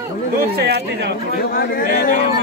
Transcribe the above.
दूर से आते जाओ।